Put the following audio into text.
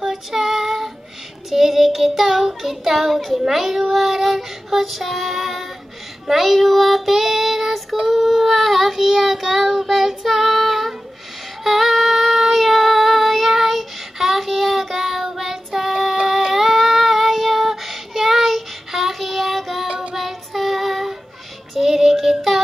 Hotsa, tirikitau kitau ki mairuaren hotsa, mairua penazkoa harria gau beltza. Ai, ai, ai, harria gau beltza. Ai, ai, harria gau beltza. Tirikitau.